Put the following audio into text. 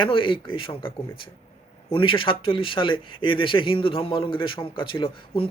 এই সংখ্যা কমেছে? 1947 সালে এই দেশে হিন্দু ধর্মাবলম্বীদের সংখ্যা ছিল।